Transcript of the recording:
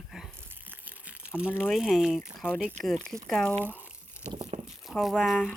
ค่ะ เอามาโรยให้เขาได้เกิดคือเก่า เพราะว่า